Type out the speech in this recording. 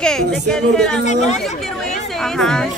¿Qué? De que dijeran, no, yo quiero ese, ese.